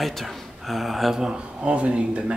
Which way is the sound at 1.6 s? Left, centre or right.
Right.